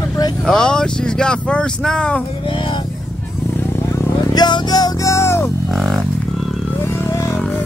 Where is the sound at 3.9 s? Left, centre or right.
Left.